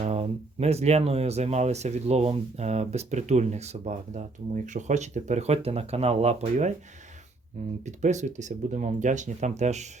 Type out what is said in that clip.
Ми з Леною займалися відловом безпритульних собак. Да, тому, якщо хочете, переходьте на канал Лапа.ua, підписуйтеся, будемо вам вдячні. Там теж.